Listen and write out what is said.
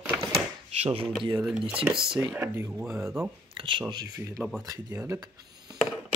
ال chargeur ديالها اللي type C اللي هو هذا، كتشارجي فيه la batterie ديالك.